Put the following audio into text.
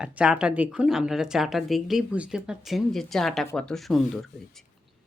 আর চাটা দেখুন, আপনারা চাটা দেখলেই বুঝতে পারছেন যে চাটা কত সুন্দর হয়েছে।